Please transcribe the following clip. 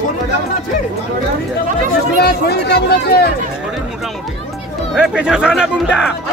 শরীর কেমন আছে? শরীর মোটামুটি। পেছনে সরা বুমটা।